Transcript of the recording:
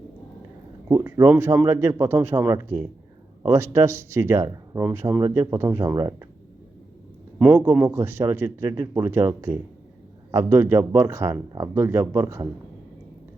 Rome সাম্রাজ্যের প্রথম সম্রাট কে? অগাস্টাস সিজার রোম সাম্রাজ্যের প্রথম সম্রাট। মুখ ও মুখোশ চলচ্চিত্রটির পরিচালক কে? আব্দুল জব্বর খান। আব্দুল জব্বর খান।